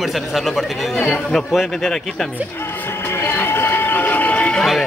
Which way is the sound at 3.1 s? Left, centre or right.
Left.